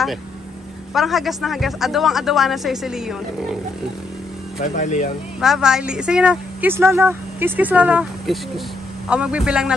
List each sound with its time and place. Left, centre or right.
0.9 s a woman's voice: centre
4.7 s speech: left
5.4 s a woman's voice: centre